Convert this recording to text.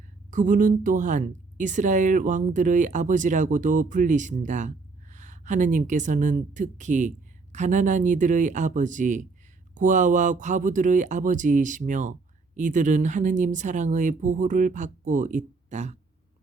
그분은 또한 이스라엘 왕들의 아버지라고도 불리신다. 하느님께서는 특히 가난한 이들의 아버지, 고아와 과부들의 아버지이시며 이들은 하느님 사랑의 보호를 받고 있다.